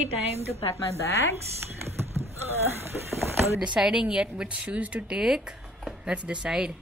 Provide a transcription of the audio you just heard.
Time to pack my bags. Are we deciding yet which shoes to take? Let's decide.